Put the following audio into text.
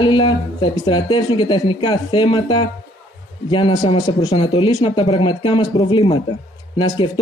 Θα επιστρατεύσουν και τα εθνικά θέματα για να μας προσανατολίσουν από τα πραγματικά μας προβλήματα. Να σκεφτώ.